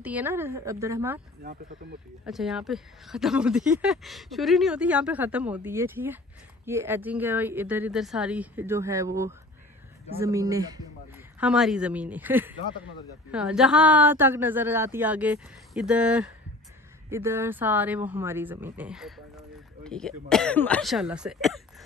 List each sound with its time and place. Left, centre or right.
0.0 s a woman's voice: centre
1.4 s speech: right
2.2 s a woman's voice: centre